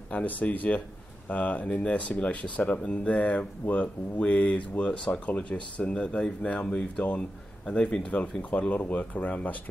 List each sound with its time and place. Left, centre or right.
0.1 s speech: left